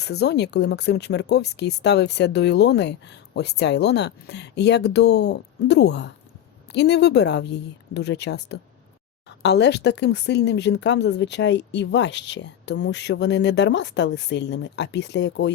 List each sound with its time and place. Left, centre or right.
0.0 s speech: left